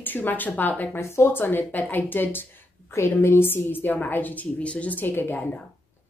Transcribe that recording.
Too much about like my thoughts on it, but I did create a mini series there on my IGTV, so just take a gander.